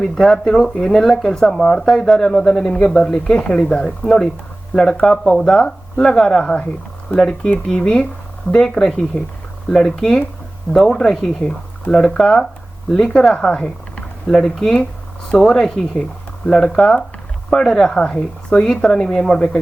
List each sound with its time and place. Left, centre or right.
0.0 s speech: centre
5.5 s speech: centre